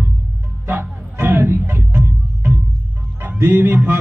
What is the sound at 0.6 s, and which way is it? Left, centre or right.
Music, right.